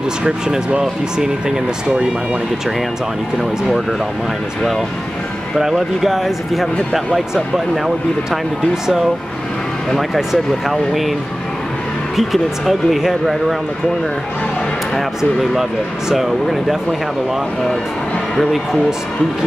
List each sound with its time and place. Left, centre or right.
0.7 s speech: centre
5.6 s speech: centre
9.9 s speech: centre
12.2 s speech: centre
16.1 s speech: centre
18.5 s speech: centre